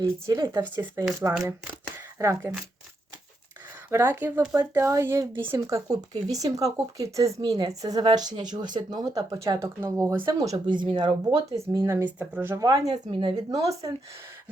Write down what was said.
Цілі та всі свої плани. Раки. В раків випадає вісімка кубків. Вісімка кубків – це зміни, це завершення чогось одного та початок нового. Це може бути зміна роботи, зміна місця проживання, зміна відносин.